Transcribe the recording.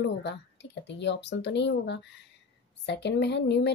होगा, ठीक है, तो ये ऑप्शन तो नहीं होगा। सेकंड में है।